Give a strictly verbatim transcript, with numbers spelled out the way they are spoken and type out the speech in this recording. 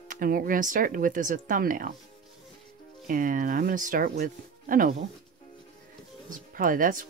And what we're gonna start with is a thumbnail. And I'm gonna start with an oval. Probably that's